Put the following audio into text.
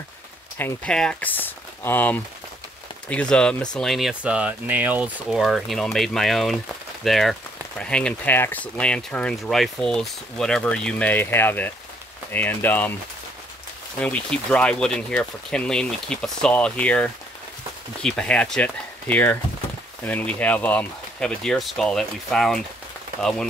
Hang packs. I use a miscellaneous nails, or, you know, made my own there for hanging packs, lanterns, rifles, whatever you may have it. And then we keep dry wood in here for kindling. We keep a saw here. We keep a hatchet here. And then we have a deer skull that we found when